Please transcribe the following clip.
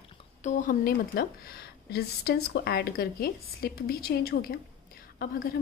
तो हमने मतलब रेजिस्टेंस को ऐड करके स्लिप भी चेंज हो गया। अब अगर हम